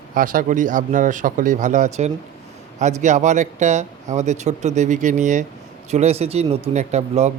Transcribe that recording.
আশা করি আপনারা সকলেই ভালো আছেন। আজকে আবার একটা আমাদের ছোট্ট দেবীকে নিয়ে চলে এসেছি নতুন একটা ব্লগ।